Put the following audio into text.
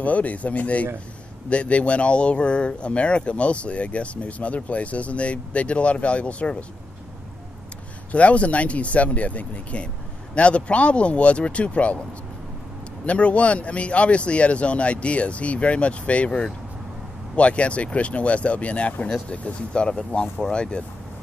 Devotees. I mean, they went all over America mostly, I guess, maybe some other places, and they did a lot of valuable service. So that was in 1970, I think, when he came. Now, the problem was, there were two problems. Number one, I mean, obviously he had his own ideas. He very much favored, well, I can't say Krishna West, that would be anachronistic, because he thought of it long before I did.